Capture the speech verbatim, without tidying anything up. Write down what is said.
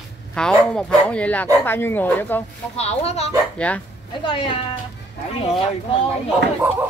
Hộ một hộ vậy là có bao nhiêu người vậy cô? Một hộ hả con? Dạ. Để coi bảy người, có bảy người.